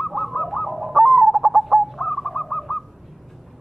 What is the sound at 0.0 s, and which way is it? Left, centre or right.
Owl, centre.